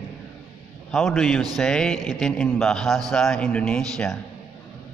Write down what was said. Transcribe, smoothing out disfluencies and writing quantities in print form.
How do you say it in Bahasa Indonesia?